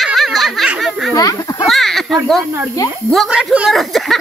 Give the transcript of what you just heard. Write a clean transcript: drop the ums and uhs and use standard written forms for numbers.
गोक्रो ठुलो रहेछ।